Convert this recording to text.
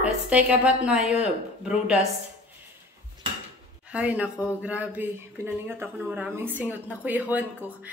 Let's take a bath na you, Brudas. Ay, nako, grabe. Pinaningot ako ng maraming singot na kuyawan ko.